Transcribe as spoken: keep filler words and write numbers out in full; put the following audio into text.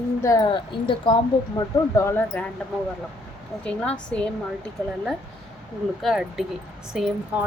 இந்த இந்த காம்போக்கு மட்டும் டாலர் ரேண்டமாக வரலாம், ஓகேங்களா? சேம் மல்டி கலரில் உங்களுக்கு அட்டிகை, சேம்.